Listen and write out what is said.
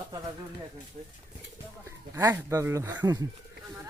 হ্যাঁ বাবলু।